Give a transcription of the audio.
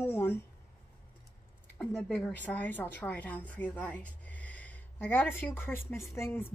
One in the bigger size. I'll try it on for you guys. I got a few Christmas things.